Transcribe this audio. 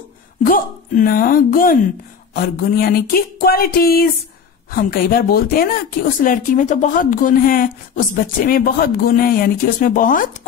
गु न गुण, और गुण यानी कि क्वालिटीज। हम कई बार बोलते हैं ना कि उस लड़की में तो बहुत गुण है, उस बच्चे में बहुत गुण है, यानी कि उसमें बहुत।